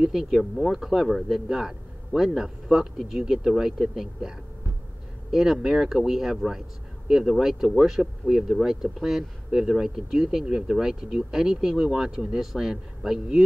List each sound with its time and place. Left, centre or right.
0.0 s speech: centre